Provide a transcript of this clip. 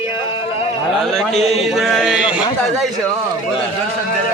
લાલ કી જય. જાય છે, હા, બધા દર્શન.